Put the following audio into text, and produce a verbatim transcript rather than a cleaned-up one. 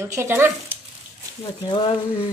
Chết cho nó mà thiếu.